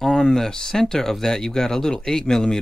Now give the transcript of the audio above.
On the center of that, you've got a little 8mm